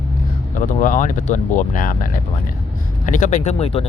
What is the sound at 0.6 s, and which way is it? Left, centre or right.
Speech, left.